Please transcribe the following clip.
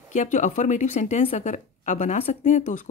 कि आप जो अफर्मेटिव सेंटेंस अगर आप बना सकते हैं तो उसको।